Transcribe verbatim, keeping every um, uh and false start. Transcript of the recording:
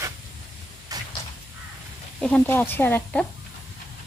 এখানটায় আছে আর একটা।